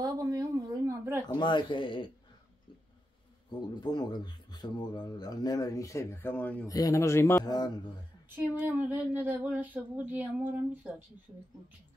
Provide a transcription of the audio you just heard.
Baba mi je umro, ima brata. A majka je pomogla bi što sam mogla, ali ne mere ni sebi, a kamo nju. Ja ne može i Hranu dole. Čim njemu ne daj Bože se budi, ja moram izaći iz ove kuće.